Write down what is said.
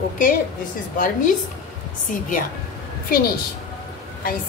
Okay, this is Burmese Sibya. Finish. I